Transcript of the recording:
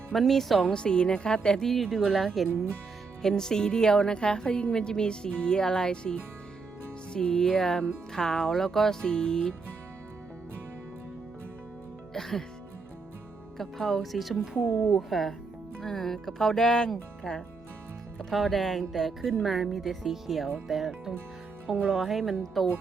มันมีสองสีนะคะ แต่ที่ดูแล้วเห็นสีเดียวนะคะเพราะมันจะมีสีอะไรสีขาวแล้วก็สี กะเพราสีชมพูค่ะกะเพราแดงค่ะ กะเพราแดงแต่ขึ้นมามีแต่สีเขียว แต่ต้องคงรอให้มันโต